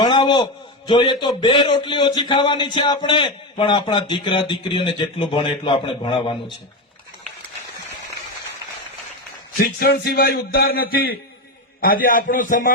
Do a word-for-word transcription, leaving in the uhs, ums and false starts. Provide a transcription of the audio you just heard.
ભણાવો. જોઈએ તો બે રોટલી ઓછી ખાવાની છે આપણે, પણ આપણા દીકરા દીકરીઓને જેટલું ભણે એટલું આપણે ભણાવવાનું છે. શિક્ષણ સિવાય ઉદ્ધાર નથી. આજે આપણો સમાજ.